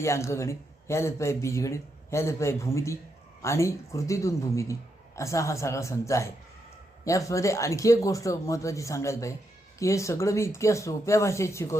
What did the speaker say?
अंकगणित, हे आलंच पाहिजे बीजगणित, हे आलंच पाहिजे भूमिती आणि कृतीतून भूमिती, असा हा सगळा संच आहे. यामध्ये आणखी एक गोष्ट महत्त्वाची सांगायला पाहिजे की हे सगळं मी इतक्या सोप्या भाषेत शिकवतो.